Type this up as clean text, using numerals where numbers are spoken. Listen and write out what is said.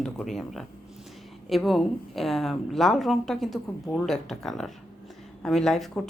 করি আমরা। এবং লাল রঙটা কিন্তু খুব বোল্ড একটা কালার। আমি লাইভ করছি।